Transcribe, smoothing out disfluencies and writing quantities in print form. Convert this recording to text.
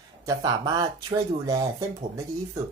จะสามารถช่วยดูแลเส้นผมได้ดีที่สุด